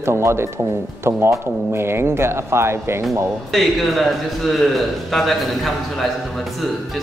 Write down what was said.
同我同名嘅一塊餅模。这个呢，就是大家可能看不出来是什么字，就是。